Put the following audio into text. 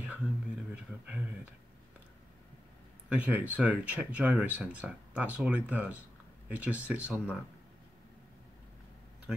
I'm being a bit of a ped. Okay, so check gyro sensor. That's all it does. It just sits on that.